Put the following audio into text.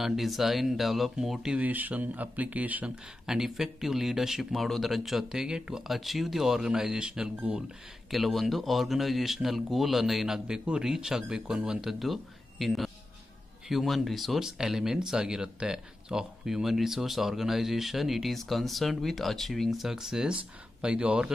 Design, develop, motivation, application and effective leadership ಮಾಡೋದರ ಜೊತೆಗೆ to achieve the organizational goal, ಕೆಲವೊಂದು organisational ಗೋಲನ್ನು ಏನಾಗಬೇಕು, reach ಆಗಬೇಕು ಅನ್ನುವಂಥದ್ದು ಇನ್ನು human resource elements ಆಗಿರುತ್ತೆ. So human resource organization, it is concerned with achieving success by the.